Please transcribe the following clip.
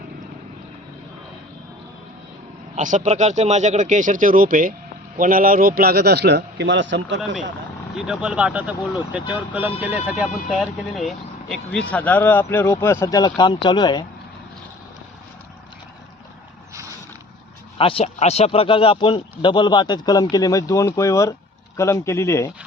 अशा प्रकारचे माझ्याकडे केशरचे रोप आहे. कोणाला रोप लागत असलं की मला संपर्क आहे. जी डबल बाटाचं बोललो त्याच्यावर कलम केल्यासाठी आपण तयार केलेले आहे. एक 20,000 आपले रोप सध्याला काम चालू आहे. अशा प्रकारचे आपण डबल बाटाची कलम केली, म्हणजे दोन कोयवर कलम केलेली आहे.